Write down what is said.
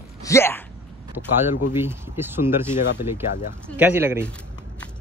Yeah! तो काजल को भी इस सुंदर सी जगह पे लेके आ गया। कैसी लग रही?